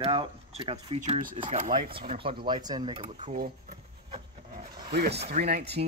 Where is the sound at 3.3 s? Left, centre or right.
Right.